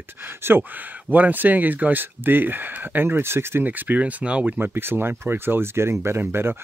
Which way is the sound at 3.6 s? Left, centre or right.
Right.